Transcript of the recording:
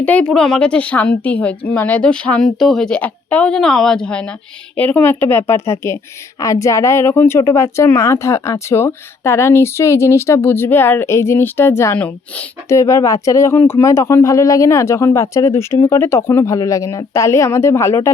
এটাই পুরো আমার কাছে শান্তি হয়ে, মানে একদম শান্ত হয়ে যায়, একটাও যেন আওয়াজ হয় না, এরকম একটা ব্যাপার থাকে। আর যারা এরকম ছোটো বাচ্চার মা আছো, তারা নিশ্চয়ই এই জিনিসটা বুঝবে আর এই জিনিসটা জানো। তো এবার বাচ্চারা যখন ঘুমায় তখন ভালো লাগে না, যখন বাচ্চারা দুষ্টুমি করে তখনও ভালো লাগে না। তাহলে আমাদের ভালোটা।